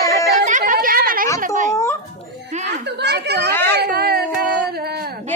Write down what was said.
दाखव की आम्हाला इकडं बाय. आतू.